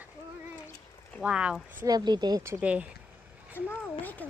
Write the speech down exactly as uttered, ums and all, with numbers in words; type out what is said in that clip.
Wow, it's lovely day today. Tomorrow, wake.